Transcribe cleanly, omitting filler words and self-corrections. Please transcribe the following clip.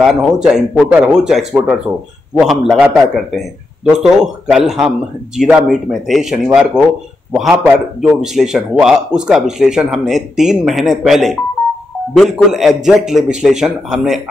हो, चाहे इंपोर्टर हो, चाहे एक्सपोर्टर्स हो, वो हम लगातार करते हैं। दोस्तों, कल हम जीरा मीट में थे शनिवार को, वहां पर जो विश्लेषण हुआ उसका विश्लेषण हमने 3 महीने पहले बिल्कुल एग्जैक्टली विश्लेषण हमने।